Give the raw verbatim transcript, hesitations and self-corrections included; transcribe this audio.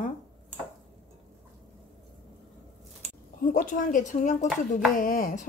홍고추 한 개, 청양고추 두 개.